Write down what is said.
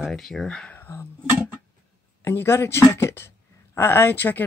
Here. And you got to check it. I check it.